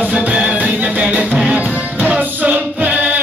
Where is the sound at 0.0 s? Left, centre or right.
Right.